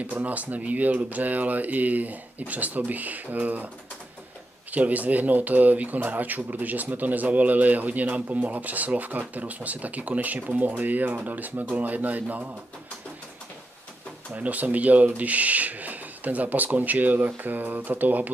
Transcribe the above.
Pro nás nevyvíjel dobře, ale i přesto bych chtěl vyzdvihnout výkon hráčů, protože jsme to nezavalili, hodně nám pomohla přesilovka, kterou jsme si taky konečně pomohli a dali jsme gol na 1-1. A najednou jsem viděl, když ten zápas skončil, tak ta touha po